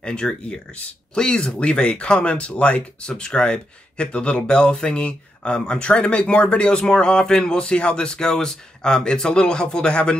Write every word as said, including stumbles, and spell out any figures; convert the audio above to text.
and your ears. Please leave a comment, like, subscribe, hit the little bell thingy. Um, I'm trying to make more videos more often. We'll see how this goes. Um, it's a little helpful to have a